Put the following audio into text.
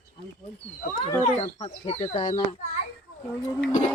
আমি বলছি রূপচাঁদ ফাঁদ খেতে চায় না। কেউ যদি নেয়।